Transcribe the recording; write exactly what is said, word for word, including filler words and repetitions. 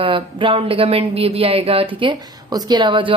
Round ligament भी भी आएगा, ठीक है। उसके अलावा जो।